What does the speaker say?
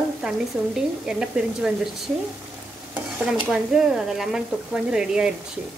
தண்ணி சுண்டி எண்ணெய் பிரிஞ்சு வந்துருச்சு. இப்போ நமக்கு வந்து அந்த லெமன் தொக்கு வந்து ரெடி ஆயிடுச்சு.